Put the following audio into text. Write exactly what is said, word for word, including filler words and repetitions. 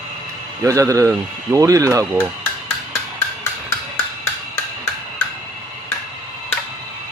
여자들은 요리를 하고.